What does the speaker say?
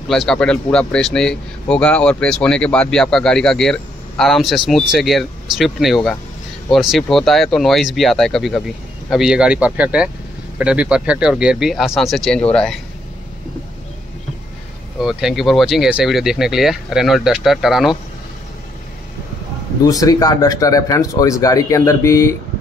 Clutch का pedal पूरा press नहीं होगा और प्रेस होने के बाद भी आपका गाड़ी का गियर आराम से स्मूथ से गियर शिफ्ट नहीं होगा, और शिफ्ट होता है तो नॉइज़ भी आता है कभी कभी। अभी ये गाड़ी परफेक्ट है, पेडल भी परफेक्ट है और गियर भी आसान से चेंज हो रहा है। तो thank you for watching. ऐसे वीडियो देखने के लिए रेनॉल्ट डस्टर टरानो। दूसरी कार डस्टर है फ्रेंड्स, और इस गाड़ी के अंदर भी